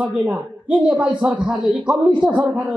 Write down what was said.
सकेन। यी नेपाली सरकारले, यी कम्युनिस्ट सरकारहरूले।